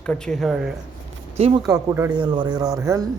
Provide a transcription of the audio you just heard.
கட்சிகள் திமுக கூட்டணியில் வருகிறார்கள்.